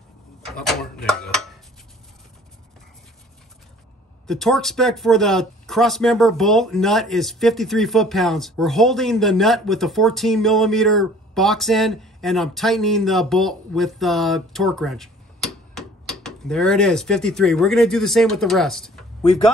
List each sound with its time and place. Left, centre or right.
0.5 s speech: centre
4.3 s speech: centre